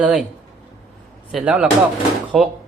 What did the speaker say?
เลย เสร็จแล้วเราก็โคก